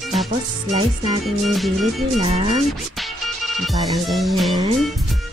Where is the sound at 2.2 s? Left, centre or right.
Centre.